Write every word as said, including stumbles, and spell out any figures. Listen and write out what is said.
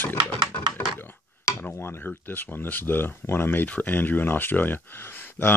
See if I can, there you go. I don't want to hurt this one. This is the one I made for Andrew in Australia.